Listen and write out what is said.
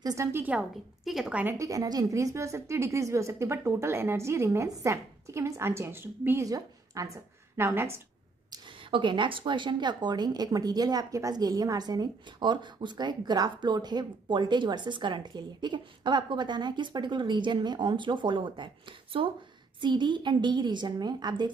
System की क्या होगी, ठीक है। तो kinetic energy increase भी हो सकती है, डिक्रीज भी हो सकती है, but total energy remains same, ठीक है, means unchanged. B is your answer. Now next, okay, next question के अकॉर्डिंग एक मटेरियल है आपके पास गैलियम आर्सेनिक और उसका एक ग्राफ प्लॉट है voltage versus current के लिए, ठीक है। अब आपको बताना है किस पर्टिकुलर रीजन में Ohm's law follow होता है। So CD and D region में आप देख